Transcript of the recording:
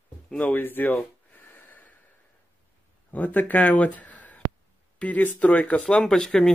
Новый сделал. Вот такая вот перестройка с лампочками.